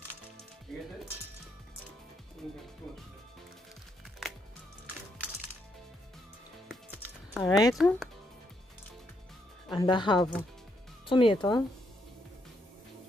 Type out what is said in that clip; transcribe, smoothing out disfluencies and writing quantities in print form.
You get it? Alright, and I have tomato.